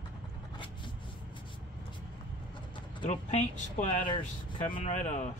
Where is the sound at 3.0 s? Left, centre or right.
Left.